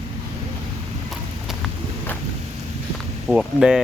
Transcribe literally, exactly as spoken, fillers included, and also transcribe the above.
ปลวกแด